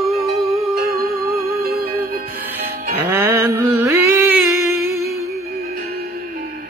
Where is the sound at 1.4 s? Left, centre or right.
Right.